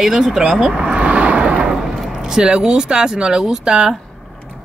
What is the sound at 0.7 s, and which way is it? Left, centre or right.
Vehicle, right.